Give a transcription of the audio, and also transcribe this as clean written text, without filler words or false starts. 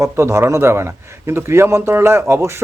ধরানো যাবে না। কিন্তু ক্রীড়া মন্ত্রণালয় অবশ্যই।